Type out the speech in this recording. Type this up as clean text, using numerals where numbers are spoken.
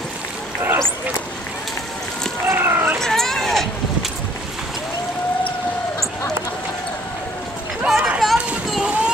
What the heck?